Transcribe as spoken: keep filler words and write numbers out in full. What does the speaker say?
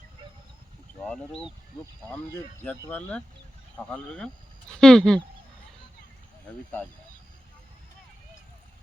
জল এরকম পুরো পাম্প দিয়ে ভিজাতে পারলে সকাল বিকেল হুম হুম। হেভি কাজ হয়।